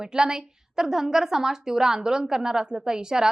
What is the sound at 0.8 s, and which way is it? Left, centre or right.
A woman's voice, centre.